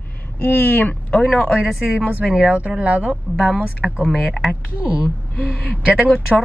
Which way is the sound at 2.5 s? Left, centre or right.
Right.